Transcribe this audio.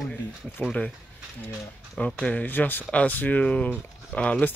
Full day. Full day. Yeah. Okay, just as you listen.